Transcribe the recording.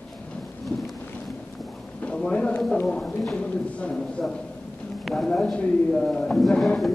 طب ما هنا يا دكتور هو ما حددش مدة السنة نفسها، يعني ما قالش إذا كانت.